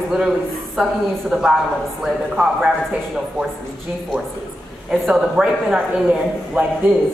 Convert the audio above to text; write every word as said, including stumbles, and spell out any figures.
Literally sucking you to the bottom of the sled. They're called gravitational forces, G-forces. And so the brakemen are in there like this.